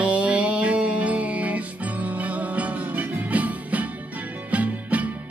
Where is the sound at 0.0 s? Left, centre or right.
Right.